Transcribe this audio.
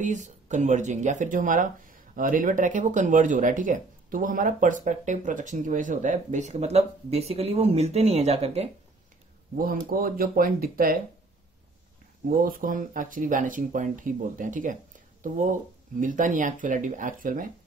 Is converging, या फिर जो हमारा रेलवे ट्रैक है वो कन्वर्ज हो रहा है, ठीक है। तो वो हमारा पर्सपेक्टिव प्रोजेक्शन की वजह से होता है। बेसिकली वो मिलते नहीं है जा करके, वो हमको जो पॉइंट दिखता है वो उसको हम actually vanishing point ही बोलते हैं, ठीक है। तो वो मिलता नहीं है एक्चुअल में।